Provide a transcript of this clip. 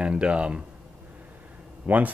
And once